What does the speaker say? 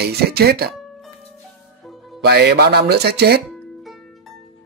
Sẽ chết ạ. Vậy bao năm nữa sẽ chết?